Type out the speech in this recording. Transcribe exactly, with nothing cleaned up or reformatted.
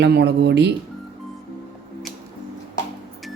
മുളക് പൊടി.